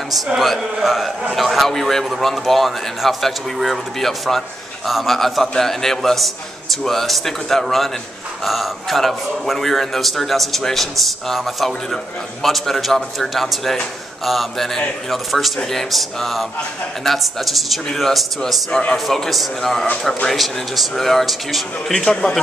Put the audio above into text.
But you know how we were able to run the ball and how effective we were able to be up front. I thought that enabled us to stick with that run, and kind of when we were in those third down situations, I thought we did a much better job in third down today than in the first three games, and that's just attributed us to our focus and our preparation and just really our execution. Can you talk about the